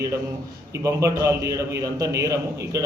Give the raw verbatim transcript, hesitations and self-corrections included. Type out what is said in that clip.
తీయడము, ఈ బంపర్ డ్రాలు తీయడము, ఇదంతా నేరము. ఇక్కడ.